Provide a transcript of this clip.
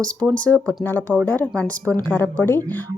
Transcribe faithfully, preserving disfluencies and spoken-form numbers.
Spoons పుట్నాల powder, one spoon కారపొడి.